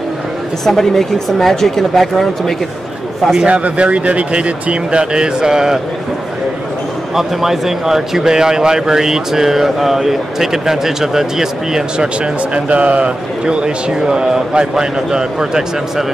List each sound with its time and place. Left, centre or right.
0.7 s speech: centre
3.4 s a man's voice: right; by 5.8 s centre
7.2 s a man's voice: centre
12.5 s a man's voice: right